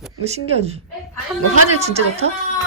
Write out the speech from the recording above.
이거 신기하지? 너 화질 진짜 좋다?